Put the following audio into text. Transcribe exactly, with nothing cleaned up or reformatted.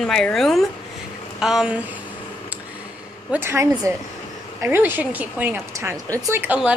In my room. Um, what time is it? I really shouldn't keep pointing out the times, but it's like eleven.